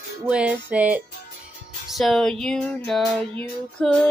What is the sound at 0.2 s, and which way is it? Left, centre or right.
Child singing, centre.